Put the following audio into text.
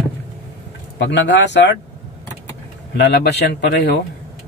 Pag nag-hazard, lalabas yan pareho.